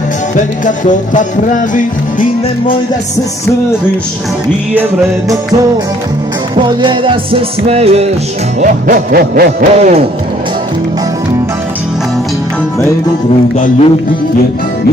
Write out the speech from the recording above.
Velika torta pravi i nemoj da se srdiš, nije vredno to, bolje da se smeješ, oh, oh, oh, oh, oh. Nego gruda ljutih je.